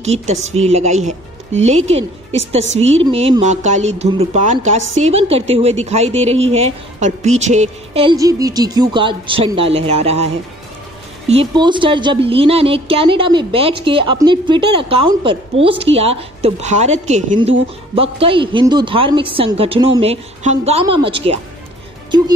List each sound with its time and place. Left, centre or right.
0.0 s a woman's voice: centre